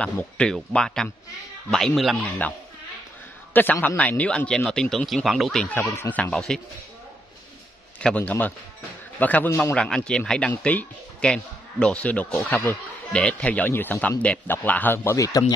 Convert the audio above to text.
Là 1.375.000 đồng. Cái sản phẩm này nếu anh chị em nào tin tưởng chuyển khoản đủ tiền, Kha Vương sẵn sàng bảo ship. Kha Vương cảm ơn. Và Kha Vương mong rằng anh chị em hãy đăng ký kênh Đồ xưa đồ cổ Kha Vương để theo dõi nhiều sản phẩm đẹp độc lạ hơn, bởi vì trong nhà.